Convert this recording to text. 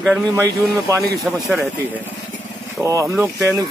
गर्मी मई जून में पानी की समस्या रहती है, तो हम लोग।